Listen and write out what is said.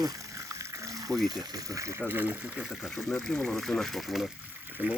Повітря. Тобто, яка зовнішня така, щоб не отримала рослина шок. Вона.